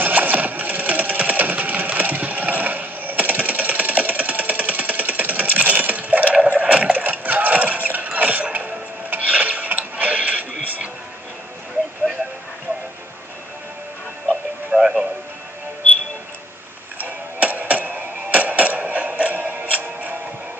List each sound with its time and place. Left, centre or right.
0.0 s sewing machine: right
8.5 s tick-tock: right
14.7 s music: centre
17.0 s music: right